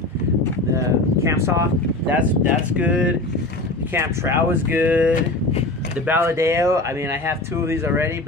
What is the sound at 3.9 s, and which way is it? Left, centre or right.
Speech, right.